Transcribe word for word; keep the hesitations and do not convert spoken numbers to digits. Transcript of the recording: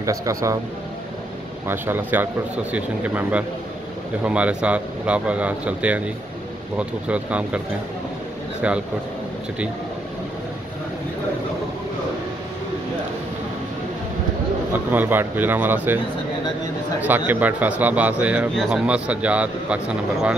डस्का साहब माशाअल्लाह सियालकोट एसोसिएशन के मेंबर जो हमारे साथ राह आगाज़ चलते हैं जी, बहुत खूबसूरत काम करते हैं सियालकोट सिटी। अकमल बाट गुजरांवाला से, साकिब बाट फैसलाबाद से है, मोहम्मद सज्जाद पाकिस्तान नंबर वन।